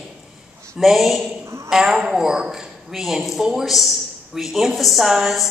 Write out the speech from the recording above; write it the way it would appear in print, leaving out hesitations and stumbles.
May our work reinforce, reemphasize,